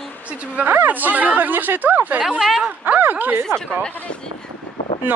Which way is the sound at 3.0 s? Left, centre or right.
Right.